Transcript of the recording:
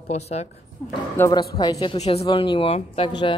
Posag. Dobra, słuchajcie, tu się zwolniło, także